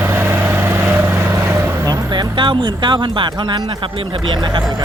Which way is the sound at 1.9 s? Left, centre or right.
Right.